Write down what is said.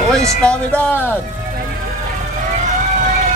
Feliz Navidad.